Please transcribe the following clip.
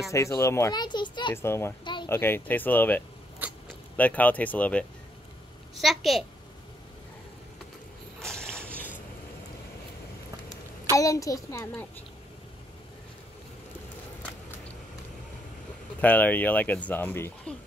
Taste a little more. Can I taste it? Taste a little more. Daddy, okay, taste a little bit. Let Kyle taste a little bit. Suck it. I didn't taste that much. Tyler, you're like a zombie.